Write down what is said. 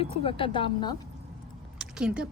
খুব একটা দাম না, কিনতে।